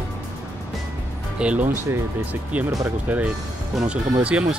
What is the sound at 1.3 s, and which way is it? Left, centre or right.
Speech, centre.